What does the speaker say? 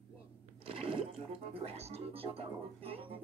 Class teacher.